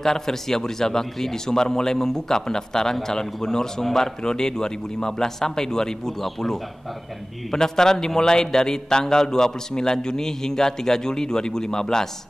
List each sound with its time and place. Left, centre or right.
0.0 s a man's voice: centre